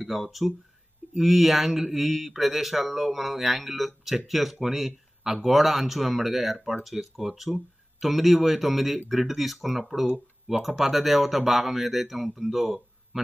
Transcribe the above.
కావచ్చు. ఈ యాంగిల్ ఈ ప్రదేశాల్లో మనం యాంగిల్ చెక్ చేసుకొని ఆ గోడ అంచు వెంబడిగా ఏర్పాటు చేసుకోవచ్చు. 9x9 grid తీసుకున్నప్పుడు ఒక పదదేవత భాగం ఏదైతే ఉంటుందో.